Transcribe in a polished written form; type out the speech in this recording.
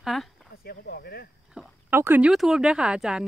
ฮะ เอาเสียงผมออกเลยนะ เอาขึ้นยูทูบเด้อค่ะอาจารย์